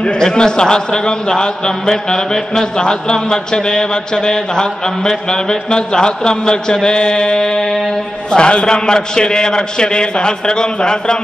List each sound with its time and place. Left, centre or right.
0.0 s a man's voice: centre